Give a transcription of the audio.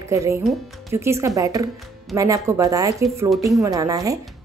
कर रही हूँ, क्योंकि इसका बैटर मैंने आपको बताया कि फ्लोटिंग बनाना है।